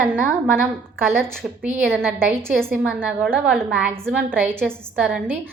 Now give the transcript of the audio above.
అన్నా మనం కలర్ చెప్పి ఏదన్నా డై చేసిమన్నా కూడా వాళ్ళు మ్యాక్సిమం ట్రై చేసిస్తారండి.